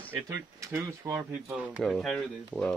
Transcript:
It took two Shuar people to carry this. Wow.